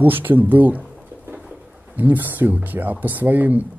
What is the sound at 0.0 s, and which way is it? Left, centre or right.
Speech, right.